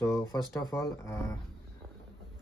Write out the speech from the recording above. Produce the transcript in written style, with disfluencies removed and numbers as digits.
So first of all,